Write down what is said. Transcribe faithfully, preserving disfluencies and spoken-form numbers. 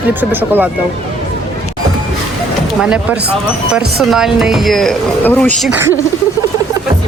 Ліпше би шоколад дав. У мене перс- персональний е, грузчик.